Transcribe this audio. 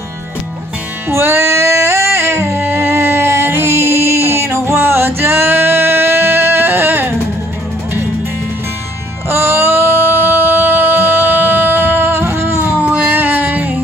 Wade in the water. Oh,